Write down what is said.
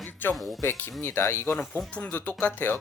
1.5배 깁니다. 이거는 본품도 똑같아요.